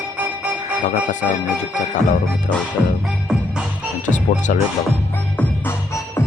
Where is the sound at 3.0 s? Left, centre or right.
Centre.